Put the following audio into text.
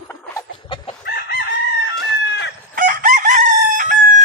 (no speech)